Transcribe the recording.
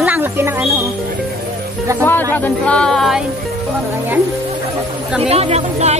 Ang laki ng ano. Wow, dragonfly. Ayan. Kami. Dragonfly.